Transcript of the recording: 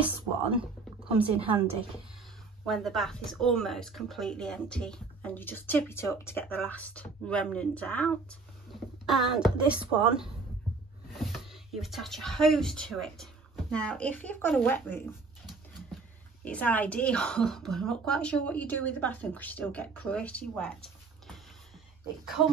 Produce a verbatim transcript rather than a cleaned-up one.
This one comes in handy when the bath is almost completely empty and you just tip it up to get the last remnants out. And this one, you attach a hose to it. Now, if you've got a wet room, it's ideal, but I'm not quite sure what you do with the bathroom because you still get pretty wet. It comes